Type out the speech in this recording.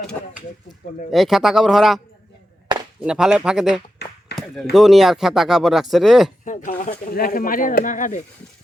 এই খেতা কাপড় হরা না, ফালে ফাঁকে দে। দুনিয়ার খেতা কাপড় রাখছে রে। মারিয়া না কাটে।